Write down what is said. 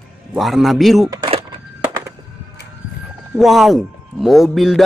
Warna biru. Wow, mobil.